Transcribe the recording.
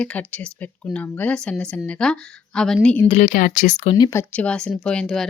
Cut చేసి పెట్టుకున్నాం కదా సన్న సన్నగా, అవన్నీ ఇందులోకి యాడ్ చేసుకొని పచ్చి వాసన పోయేంత వరకు.